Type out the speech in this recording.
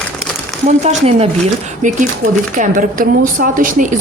Монтажний набір, в який входить кембер термоусадочний.